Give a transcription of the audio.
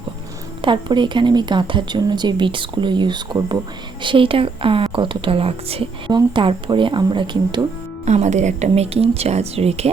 তারপরে এখানে আমি গাঁথার জন্য যে বিডসগুলো ইউজ করব সেইটা কতটা লাগছে, এবং তারপরে আমরা কিন্তু আমাদের একটা মেকিং চার্জ রেখে।